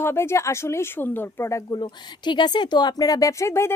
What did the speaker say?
হবে যে আসলেই সুন্দর প্রোডাক্টগুলো, ঠিক আছে? তো আপনারা ব্যবসায়িক ভাইদের।